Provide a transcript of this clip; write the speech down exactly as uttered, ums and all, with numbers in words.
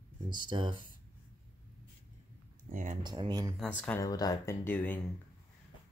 and stuff. And, I mean, that's kind of what I've been doing.